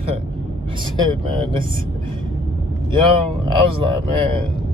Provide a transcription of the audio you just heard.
I said, man, this, yo, I was like, man.